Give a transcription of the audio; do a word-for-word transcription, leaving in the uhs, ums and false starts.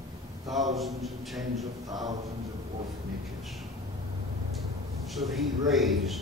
Thousands and tens of thousands of orphanages. So he raised.